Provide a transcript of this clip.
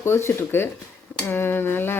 கொதிச்சிட்ருக்கு நல்லா.